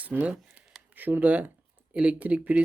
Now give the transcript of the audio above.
Kısmı. Şurada elektrik priz.